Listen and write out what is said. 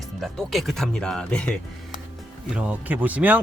또 깨끗합니다. 네. 이렇게 보시면.